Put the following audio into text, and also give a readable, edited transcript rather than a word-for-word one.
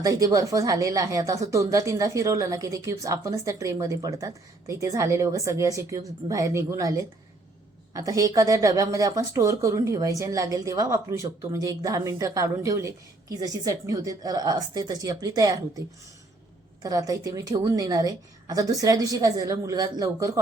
आता इथे बर्फ झालेला आहे. आता असं दोनदा तीनदा फिरवलं ना की ते क्यूब्स आपणच त्या ट्रेमध्ये पडतात. तर इथे झालेले बघा, सगळे असे क्यूब्स बाहेर निघून आलेत. आता हे एखाद्या डब्यामध्ये आपण स्टोअर करून ठेवायचे आणि लागेल तेव्हा वापरू शकतो. म्हणजे एक 10 मिनटं काढून ठेवले की जशी चटणी होते असते तशी आपली तयार होते. तर आता इथे मी ठेवून देणार आहे. आता दुसऱ्या दिवशी काय झालं, मुलगा लवकर.